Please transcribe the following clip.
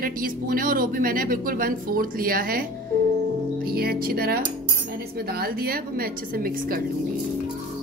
Teaspoon है और वो भी मैंने बिल्कुल 1/4 लिया है। ये अच्छी तरह मैंने इसमें डाल दिया है, वो मैं अच्छे से मिक्स कर लूँगी।